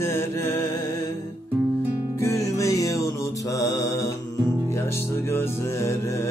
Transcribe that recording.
Gülmeyi unutan yaşlı gözlere.